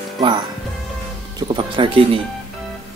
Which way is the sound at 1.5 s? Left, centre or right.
Right.